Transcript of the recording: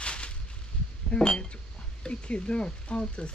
Evet. 2, 4, 6,